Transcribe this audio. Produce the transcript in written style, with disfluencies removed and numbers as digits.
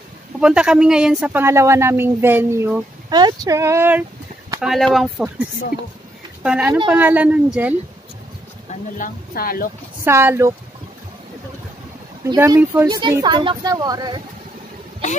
Pupunta kami ngayon sa pangalawa naming venue. Ah, char! Pangalawang falls. Anong pangalan nun, Jel? Ano lang, salok. Salok. Ang daming falls You can dito. Salok the water.